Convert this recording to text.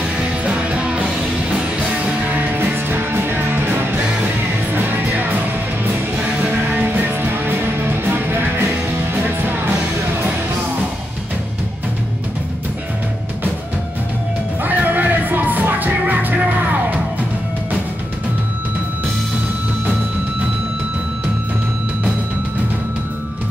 Inside out. When the night is coming down, I'm burning inside you. When the night is coming down, I'm burning inside you. Are you ready for fucking rock and roll?